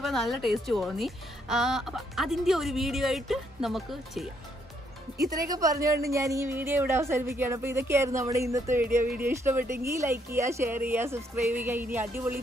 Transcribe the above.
നല്ല ടേസ്റ്റ് തോന്നി. അപ്പം അതിന്റെ ഒരു വീഡിയോ ആയിട്ട് നമുക്ക് ചെയ്യാം. ഇത്രയൊക്കെ പറഞ്ഞുകൊണ്ട് ഞാൻ ഈ വീഡിയോ ഇവിടെ അവസാനിപ്പിക്കുകയാണ്. അപ്പോൾ ഇതൊക്കെയായിരുന്നു നമ്മുടെ ഇന്നത്തെ വീഡിയോ. വീഡിയോ ഇഷ്ടപ്പെട്ടെങ്കിൽ ലൈക്ക് ചെയ്യുക, ഷെയർ ചെയ്യുക, സബ്സ്ക്രൈബ് ചെയ്യുക. ഇനി അടിപൊളി.